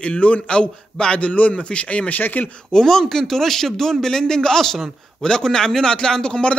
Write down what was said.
اللون أو بعد اللون مفيش اي مشاكل. وممكن ترش بدون blending أصلا، وده كنا عاملينه هتلاقي عندكم برضه.